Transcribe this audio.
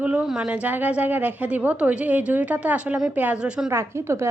মানে জায়গায় জায়গায় রেখে দিব। তো ওই যে এই ঝুড়িটাতে আসলে আমি পেঁয়াজ রসুন রাখি, তো।